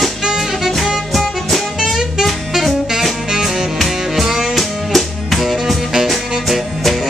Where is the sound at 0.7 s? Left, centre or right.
Centre.